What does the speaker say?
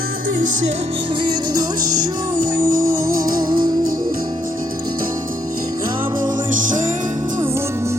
Від дощу, або лише в одну.